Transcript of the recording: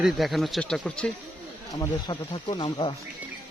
দেখানোর চেষ্টা করছি, আমাদের সাথে থাকুন। আমরা।